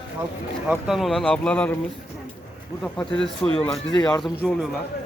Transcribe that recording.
Halktan olan ablalarımız burada patates soyuyorlar, bize yardımcı oluyorlar.